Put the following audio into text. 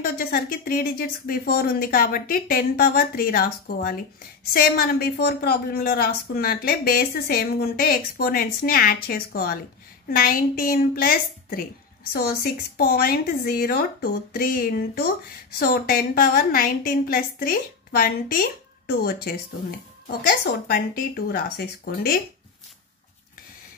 వచ్చేసరికి 3 digits before ఉంది కాబట్టి 10 పవర్ 3 రాసుకోవాలి. సేమ్ మనం బిఫోర్ ప్రాబ్లంలో రాసుకున్నట్లే బేస్ సేమ్గా ఉంటే ఎక్స్పోనెంట్స్ని యాడ్ చేసుకోవాలి. 19 plus 3, so 6.023 into so 10 power 19 plus 3 22 వచ్చేస్తుంది. Okay, so 22 రాసేసుకోండి.